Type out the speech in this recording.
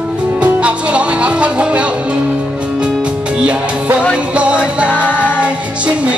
เอาช่วยร้องหน่อยครับท่อนฮุกเร็ว อยากฝนโปรยปลายฉันไม่